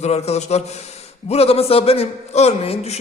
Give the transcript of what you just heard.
Arkadaşlar. Burada mesela benim örneğin düşün.